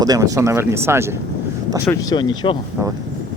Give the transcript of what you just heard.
Подивимось, що на вернісажі. Та що всього нічого, але.